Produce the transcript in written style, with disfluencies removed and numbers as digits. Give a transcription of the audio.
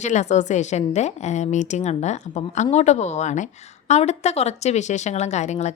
അസോസിയേഷന്റെ മീറ്റിംഗ് ഉണ്ട്. അപ്പം അങ്ങോട്ട് പോവുകയാണ്. അവിടുത്തെ കുറച്ച് വിശേഷങ്ങളും കാര്യങ്ങളൊക്കെ.